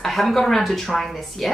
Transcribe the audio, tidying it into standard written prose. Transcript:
I haven't got around to trying this yet.